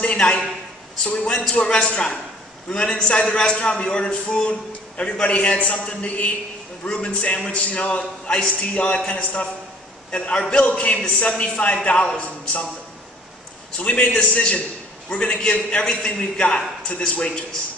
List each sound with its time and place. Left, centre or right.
0.0 s a man's voice: left
13.7 s a man's voice: left